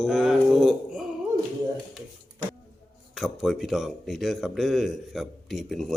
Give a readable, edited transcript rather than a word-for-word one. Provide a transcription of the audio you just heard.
ครับพ่อพี่น้อง นี่เด้อครับเด้อครับ นี่เป็นหัว